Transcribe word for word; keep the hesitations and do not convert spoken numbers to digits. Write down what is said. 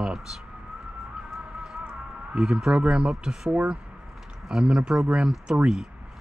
Knobs. You can program up to four. I'm gonna program three.